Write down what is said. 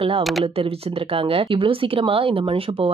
அவங்களும் தெரிவிச்சிருந்திருக்காங்க. இவ்வளவு சீக்கிரமா இந்த மனுஷன் போவார்.